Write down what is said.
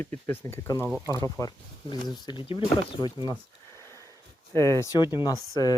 Підписники каналу Агрофарм в селі Дібрівка. Сьогодні у нас.